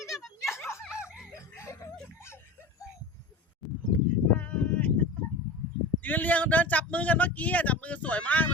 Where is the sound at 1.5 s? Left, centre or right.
Left.